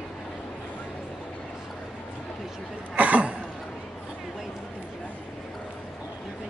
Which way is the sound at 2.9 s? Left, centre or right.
Right.